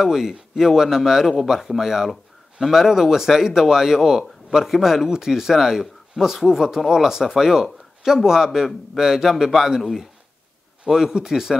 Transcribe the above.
Weye iyo wa namaariqu barkimayaalo. Namaariqda wasaa'idda waaye oo barkimaha lagu tiirsanaayo, masfuufatun oo la safayo, jambuhaa bijambi bacdin uu yahay oo ay ku tiirsan.